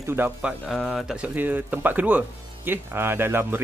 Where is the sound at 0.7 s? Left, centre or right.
Centre.